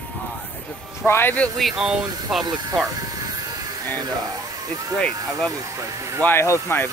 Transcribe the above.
It's a privately owned public park. And it's great. I love this place. It's why I host my